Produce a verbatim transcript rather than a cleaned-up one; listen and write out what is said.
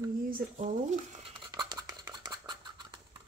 Use it all.